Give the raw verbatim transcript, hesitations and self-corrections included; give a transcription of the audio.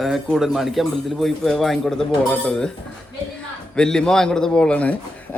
കൂടൽമാണിക്യ അമ്പലത്തിൽ പോയി ഇപ്പൊ വാങ്ങിക്കൊടുത്ത ബോളാട്ടത്. വല്യമ്മ വാങ്ങിക്കൊടുത്ത ബോളാണ്.